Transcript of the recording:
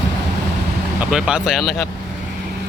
ขับโดยป๋าแสนนะครับ